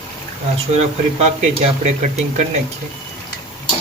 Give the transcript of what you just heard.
આ સોરાફરી પાકે કે આપણે કટિંગ કરી નાખીએ.